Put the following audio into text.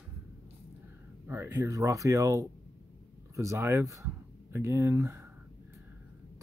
All right, here's Rafael Fiziev again.